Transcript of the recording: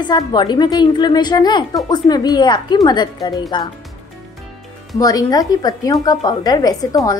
साथ बॉडी में कहीं इन्फ्लेमेशन है तो उसमें भी ये आपकी मदद करेगा। मोरिंगा की पत्तियों का पाउडर वैसे तो